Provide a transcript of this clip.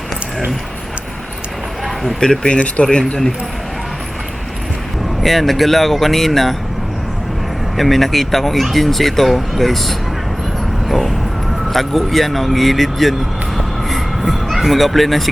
Ayan. Ang Filipino store yan dyan eh. Ayan, nagala ako kanina. Yan, may nakita akong agency ito, guys. Oh, tago yan, oh, gilid yan eh. Mag-apply ng